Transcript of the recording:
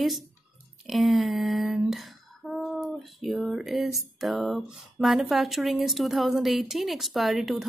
And here is the manufacturing is 2018, expiry